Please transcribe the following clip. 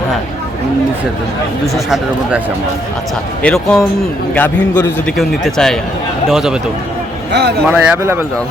হ্যাঁ। নিচে 260-এর মধ্যে আসে আমরা। আচ্ছা, এরকম গাভীন গরু যদি কেউ নিতে চায়, দেওয়া যাবে তো? মানে অ্যাভেলেবেল দেওয়া।